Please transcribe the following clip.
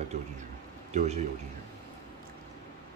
再丢进去，丢一些油进去。